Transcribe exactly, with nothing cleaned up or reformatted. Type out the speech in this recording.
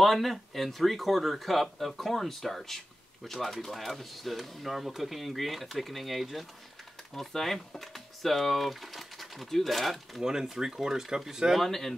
One and three quarter cup of cornstarch, which a lot of people have. It's just a normal cooking ingredient, a thickening agent, we'll say. So we'll do that. One and three quarters cup, you said? One and